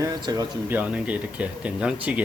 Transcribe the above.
제가 준비하는 게 이렇게 된장찌개.